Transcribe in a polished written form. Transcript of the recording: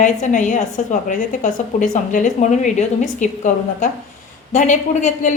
नाही आहे, असंच वापरायचं. ते कसं पुढे समजेलच, म्हणून व्हिडिओ तुम्ही स्किप करू नका. धणेपूड घेतलेली.